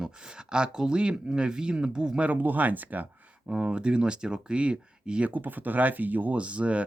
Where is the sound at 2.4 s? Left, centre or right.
Right.